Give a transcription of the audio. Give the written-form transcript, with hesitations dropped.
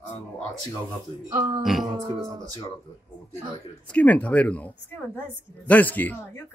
あ、違うなという。他のつけ麺さんとは違うなと思っていただけると。つけ麺食べるの？つけ麺大好きです。大好き？はい、よく。